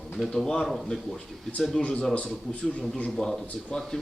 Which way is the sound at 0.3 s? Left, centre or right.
Centre.